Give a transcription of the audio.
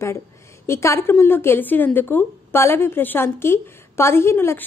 ఈ కార్యక్రమంలో గెలిచినందుకు పల్లవి ప్రశాంత్ కి 15 లక్షల.